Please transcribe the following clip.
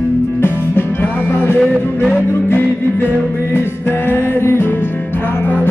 Cavaleiro negro que viveu mistérios.